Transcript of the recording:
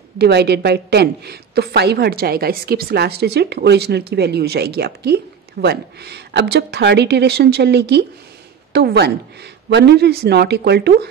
divided by 10, तो 5 हट जाएगा, skips last digit, original की वैल्यू हो जाएगी आपकी 1। अब जब थर्ड इटरेशन चलेगी तो 1 1 is not equal to